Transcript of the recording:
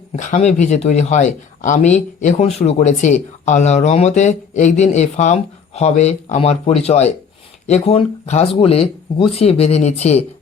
ঘামে ভিজে তৈরি হয়। আমি এখন শুরু করেছি, আল্লাহর রহমতে একদিন এই ফার্ম হবে আমার পরিচয়। এখন ঘাসগুলি গুছিয়ে বেঁধে নিচ্ছি।